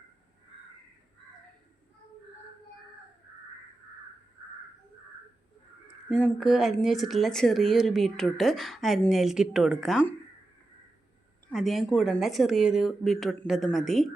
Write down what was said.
ഇനി നമുക്ക് അരിഞ്ഞു വെച്ചിട്ടുള്ള ചെറിയൊരു ബീട്രൂട്ട് അരിഞ്ഞതിലേക്ക് ഇട്ട് കൊടുക്കാം. അധികം കൂടണ്ട, ചെറിയൊരു ബീട്രൂട്ടിന്റെ ഇത് മതി.